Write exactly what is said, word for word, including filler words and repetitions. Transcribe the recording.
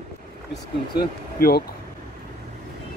Bir sıkıntı yok.